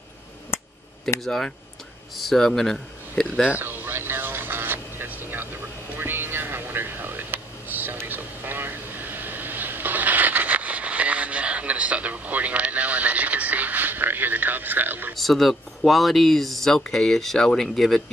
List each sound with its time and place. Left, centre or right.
1.2 s speech: centre
3.6 s a sound: right
15.1 s speech: centre